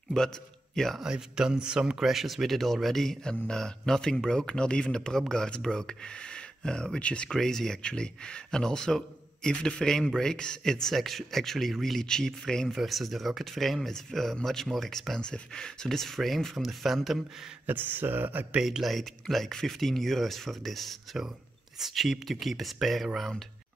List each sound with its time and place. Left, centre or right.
0.1 s a man's voice: centre
0.9 s speech: centre
2.0 s speech: centre; by 7.2 s left
7.2 s speech: centre
12.6 s speech: centre
17.6 s speech: right
18.6 s speech: centre